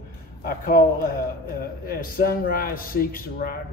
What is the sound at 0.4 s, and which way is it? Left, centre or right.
A man's voice, left.